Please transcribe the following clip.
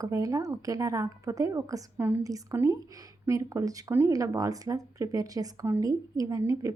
ఒకవేళ ఒకేలా రాకపోతే ఒక స్పూన్ తీసుకుని మీరు కొలుచుకొని ఇలా బాల్స్లా ప్రిపేర్ చేసుకోండి. ఇవన్నీ.